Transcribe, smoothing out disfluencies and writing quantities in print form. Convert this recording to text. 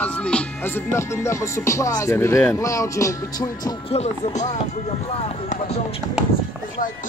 As if nothing ever surprised me. Get it in. Lounging between two pillars of ivory, I'm lively. My dome piece is like.